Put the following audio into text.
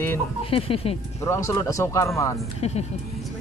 Pero ang sulod asukar man.